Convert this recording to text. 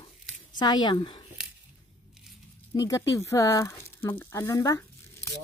Sayang. Negative, alon ba?